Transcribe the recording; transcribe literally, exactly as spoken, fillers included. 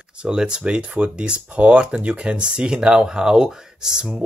So let's wait for this part, and you can see now how small.